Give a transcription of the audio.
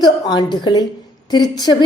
ஆண்டுகளில் திருச்சபை.